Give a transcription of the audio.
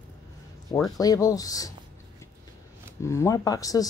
Work labels. More boxes.